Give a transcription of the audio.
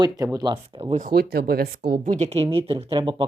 Виходьте, будь ласка, виходьте обов'язково. Будь-який мітинг треба.